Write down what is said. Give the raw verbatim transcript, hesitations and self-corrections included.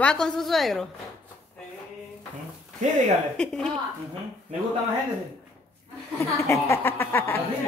¿Va con su suegro? Sí. Sí, dígale. Uh-huh. ¿Me gusta más gente? Sí.